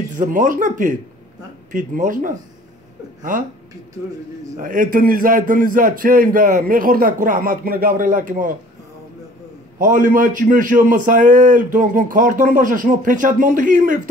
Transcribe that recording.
Можно пить? Пить можно? А? Пить тоже нельзя. Это нельзя, это нельзя. Чем да? Мехӯрда ку раҳмат куна Гаврила ки мо. Ҳоли ман чӣ меша масаил, кортон боша шумо печать мондагӣ.